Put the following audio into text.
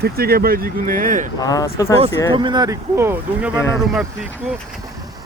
택지개발지구 내에 아, 서산시에. 버스 터미널 있고 농협 하나로마트 있고.